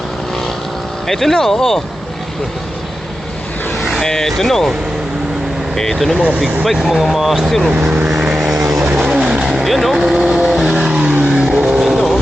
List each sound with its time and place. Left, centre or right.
1.0 s speech: centre
3.8 s vehicle: centre
4.0 s speech: centre
5.7 s speech: centre
6.1 s speech: right
6.7 s speech: centre
8.2 s vehicle: centre
9.6 s speech: centre
10.7 s vehicle: centre
11.0 s vehicle: right
11.3 s vehicle: centre